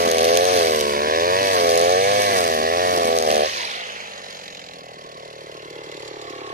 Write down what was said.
(no speech)